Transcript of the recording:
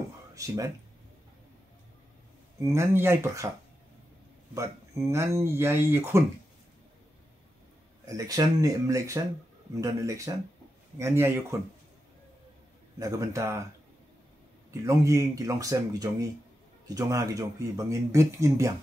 Shimet ngan ïai pyrkhat bad ngan ïai ïakhun. Election ne ym election, ym don election, ngan ïai ïakhun na ka bynta ki longïing ki longsem ki jong ngi, ki jong nga ki jong phi, ba ngin bit ngin biang.